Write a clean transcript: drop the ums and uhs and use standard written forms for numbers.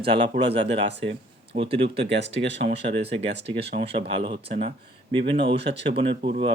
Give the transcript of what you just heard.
জ্বালাপোড়া যাদের আছে, অতিরিক্ত গ্যাস্ট্রিকের সমস্যা রয়েছে, গ্যাস্ট্রিকের সমস্যা ভালো হচ্ছে না, বিভিন্ন ঔষধ সেবনের পূর্বে।